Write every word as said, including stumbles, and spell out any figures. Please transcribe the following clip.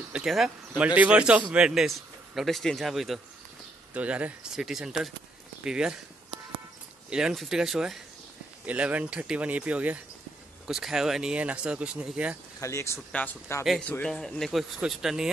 क्या था, Multiverse of Madness, Doctor Strange, हाँ वही तो। तो जा रहे हैं city centre P V R. Eleven fifty का शो है, eleven thirty one A P हो गया। कुछ खाया हुआ नहीं है, नाश्ता कुछ नहीं किया, खाली एक सुट्टा सुट्टा। ए सुट्टा नहीं, कोई कोई सुट्टा नहीं है।